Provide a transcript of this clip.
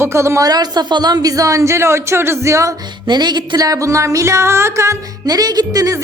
Bakalım ararsa falan bizi Angela açarız ya. Nereye gittiler bunlar? Mila, Hakan nereye gittiniz?